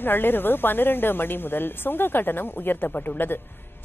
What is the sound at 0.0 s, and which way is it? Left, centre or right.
A woman's voice, left.